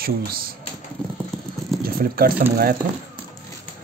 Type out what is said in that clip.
Shoes जो फ्लिपकार्ट से मंगाया था।